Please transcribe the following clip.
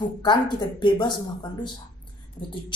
Bukan kita bebas melakukan dosa, tapi